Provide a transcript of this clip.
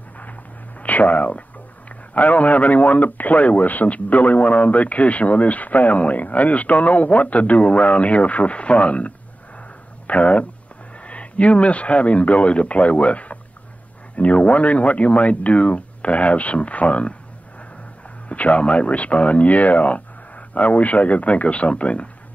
Child. I don't have anyone to play with since Billy went on vacation with his family. I just don't know what to do around here for fun. Parent. You miss having Billy to play with, and you're wondering what you might do to have some fun. The child might respond, yeah, I wish I could think of something.